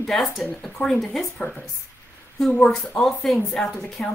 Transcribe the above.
Predestined according to his purpose, who works all things after the counsel.